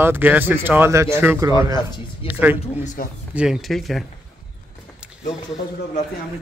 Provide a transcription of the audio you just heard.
Gas install है, शुरू करो। हर चीज़। ये सर्वेंट रूम इसका। जी ठीक है। लोग छोटा छोटा बनाते हैं, हमने।